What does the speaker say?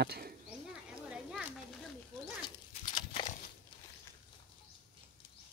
Em nhá, em ở đấy nhá, mẹ đi đưa mì cố nhá.